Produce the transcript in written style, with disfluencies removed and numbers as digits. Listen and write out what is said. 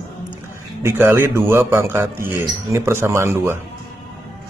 Dikali 2 pangkat Y. Ini persamaan 2.